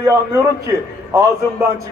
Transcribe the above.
Anlıyorum ki ağzımdan.